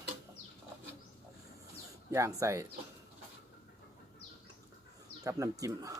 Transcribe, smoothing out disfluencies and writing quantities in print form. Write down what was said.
ย่างใส่ กับน้ำจิ้ม